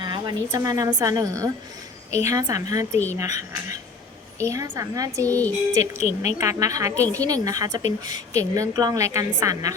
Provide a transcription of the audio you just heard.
วันนี้จะมานำเสนอ A535G นะคะ A535G 7 เก่งไม่กักนะคะ เก่งที่ 1 นะคะ จะเป็นเก่งเรื่องกล้องและกันสั่นนะคะ